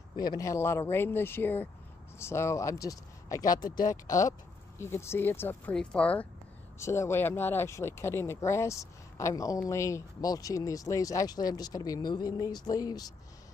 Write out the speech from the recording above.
We haven't had a lot of rain this year, so I got the deck up. You can see it's up pretty far, so that way I'm not actually cutting the grass. I'm only mulching these leaves. Actually, I'm just going to be moving these leaves.